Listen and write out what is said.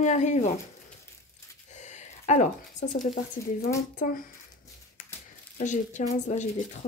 On y arrive. Alors, ça fait partie des 20. Là, j'ai 15, là, j'ai des 30.